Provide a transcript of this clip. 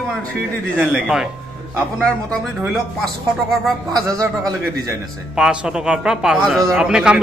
3D design লাগিব। আপোনাৰ মোটামুটি ধৰি লওক 500 টকাৰ পৰা 5000 টকালৈকে ডিজাইন আছে। 500 টকাৰ পৰা 5000। আপুনি কাম।